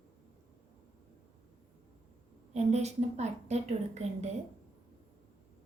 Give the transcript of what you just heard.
2 കഷ്ണം പട്ട ഇട്ട് കൊടുക്കുന്നുണ്ട്.